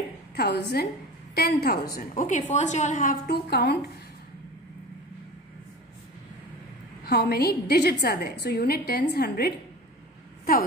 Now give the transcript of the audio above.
1000, 10,000. Okay, first you all have to count how many digits are there. So unit, tens, hundred, thousand.